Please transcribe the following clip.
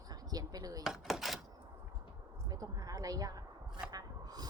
ค่ะ เขียนไปเลย ไม่ต้องหาอะไรยากนะคะ